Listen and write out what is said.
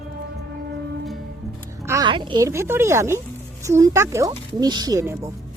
আর এর ভেতরেই আমি চুনটাকেও মিশিয়ে নেব।